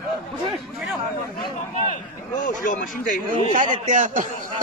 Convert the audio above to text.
Saib tiag tiag.